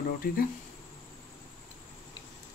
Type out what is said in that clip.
ठीक है।